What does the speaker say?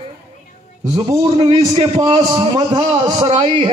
ज़बूर नवीस के पास मदह सराई है।